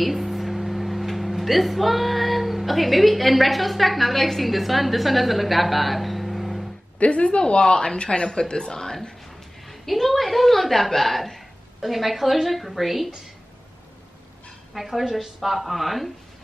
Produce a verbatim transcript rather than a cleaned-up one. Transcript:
This one, okay, maybe in retrospect, now that I've seen this one, this one doesn't look that bad. This is the wall I'm trying to put this on. You know what? It doesn't look that bad. Okay, my colors are great. My colors are spot on.